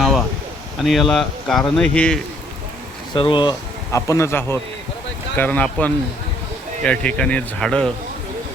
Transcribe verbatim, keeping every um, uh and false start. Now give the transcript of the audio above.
आणि याला कारणही सर्व आपणच आहोत, कारण आपण या ठिकाणी झाडं.